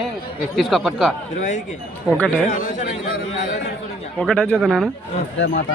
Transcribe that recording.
తీసుకో, పట్టుకో. ఒకటే ఒకటే జతనా?